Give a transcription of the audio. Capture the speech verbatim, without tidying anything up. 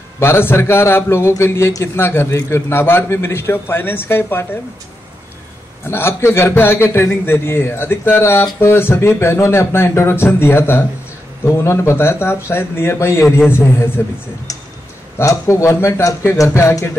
भारत सरकार आप लोगों के लिए कितना कर रही है, क्योंकि नाबार्ड भी ministry of finance का ही पार्ट है, है ना। आपके घर पे आके ट्रेनिंग दे रही है। अधिकतर आप सभी बहनों ने अपना इंट्रोडक्शन दिया था तो उन्होंने बताया था आप शायद near by area से है सभी से, तो आपको गवर्नमेंट आपके घर पे आके।